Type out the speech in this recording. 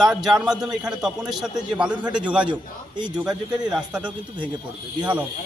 যার মাধ্যমে এখানে তপনের সাথে যে বালুরঘাটে যোগাযোগ, এই যোগাযোগের এই রাস্তাটাও কিন্তু ভেঙে পড়বে, বিহাল হবে।